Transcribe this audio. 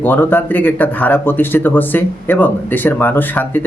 গণতান্ত্রিক একটা ধারা প্রতিষ্ঠিত হচ্ছে এবং দেশের মানুষ শান্তিতে।